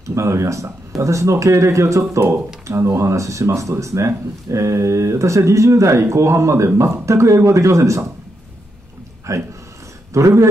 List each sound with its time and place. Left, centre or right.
0.1 s speech: right
9.3 s speech: right